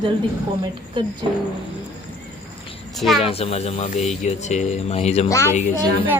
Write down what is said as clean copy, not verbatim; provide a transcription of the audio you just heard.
જલ્દી કોમેન્ટ કરજો. શ્રીરામ સમાર જમવા બેસી ગયો છે, માહી જમવા બેસી ગયો છે.